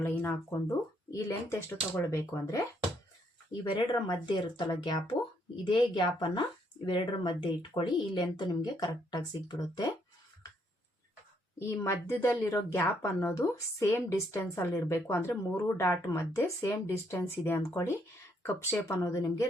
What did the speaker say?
Line ಹಾಕ್ಕೊಂಡು ಈ length ಎಷ್ಟು ತಗೊಳ್ಬೇಕು ಅಂದರೆ, ಇವೆರಡರ ಮಧ್ಯೆ ಇರುತ್ತಲ್ಲ ಗ್ಯಾಪು, ಇದೇ ಗ್ಯಾಪನ್ನು ಇವೆರಡರ ಮಧ್ಯೆ ಇಟ್ಕೊಳ್ಳಿ. ಈ ಲೆಂತ್ ನಿಮಗೆ ಕರೆಕ್ಟಾಗಿ ಸಿಗ್ಬಿಡುತ್ತೆ. ಈ ಮಧ್ಯದಲ್ಲಿರೋ ಗ್ಯಾಪ್ ಅನ್ನೋದು ಸೇಮ್ ಡಿಸ್ಟೆನ್ಸಲ್ಲಿರಬೇಕು. ಅಂದರೆ ಮೂರು ಡಾಟ್ ಮಧ್ಯೆ ಸೇಮ್ ಡಿಸ್ಟೆನ್ಸ್ ಇದೆ ಅಂದ್ಕೊಳ್ಳಿ, ಕಪ್ ಶೇಪ್ ಅನ್ನೋದು ನಿಮಗೆ.